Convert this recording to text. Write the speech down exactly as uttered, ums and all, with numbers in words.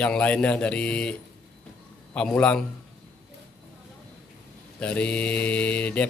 Yang lainnya dari Pamulang, dari Depok.